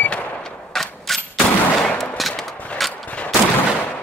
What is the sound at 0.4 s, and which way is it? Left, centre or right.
Gunshot, centre.